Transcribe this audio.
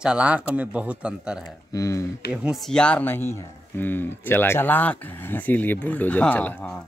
चालाक में बहुत अंतर है। ये होशियार नहीं है, चालाक है, इसीलिए बुलडोजर चला। हाँ।